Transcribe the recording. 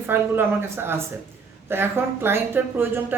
ফাইলগুলো আমার কাছে আছে। তো এখন ক্লায়েন্টের প্রয়োজনটা।